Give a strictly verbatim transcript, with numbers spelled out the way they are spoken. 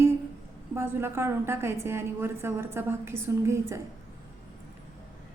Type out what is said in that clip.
बाजूला काढून टाकायचे आणि वरचा वरचा भाग खिसून घ्यायचा आहे.